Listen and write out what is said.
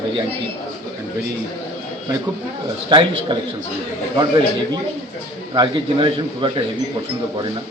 Very antique and very, মানে খুব stylish collection, not very heavy. আজকের জেনারেশন খুব একটা হেভি পছন্দ করে না।